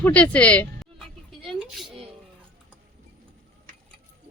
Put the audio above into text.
ফুটেছে। কি জানি।